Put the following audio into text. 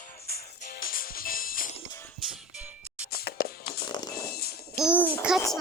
Kaçma.